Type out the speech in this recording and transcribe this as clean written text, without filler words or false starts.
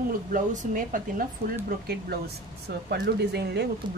உங்களுக்கு ப்ளவுஸுமே பார்த்தீங்கன்னா full brocade blouse. So பல்லு டிசைன்லேயே உங்களுக்கு.